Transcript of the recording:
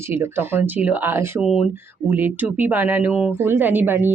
ছিল। তখন ছিল আসন, উলের টুপি বানানো, ফুলদানি বানিয়ে।